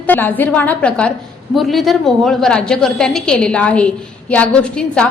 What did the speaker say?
लाजीरवाणा प्रकार मुरलीधर मोहोळ व राज्यकर्त्यांनी केलेला आहे. या गोष्टींचा.